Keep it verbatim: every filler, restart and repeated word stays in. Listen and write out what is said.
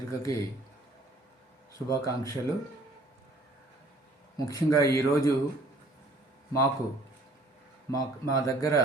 పత్రికకి శుభాకాంక్షలు. ముఖ్యంగా ఈరోజు మాకు మా మా దగ్గర.